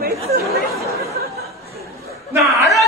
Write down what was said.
哪儿啊？